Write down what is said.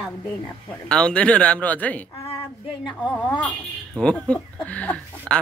आउँदैन। आउँदैन राम्रो अझै? आउँदैन। हो।